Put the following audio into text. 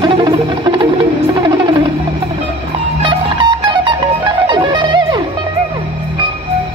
(no speech)